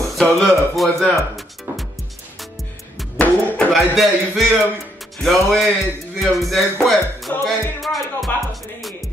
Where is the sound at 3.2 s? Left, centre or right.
Centre.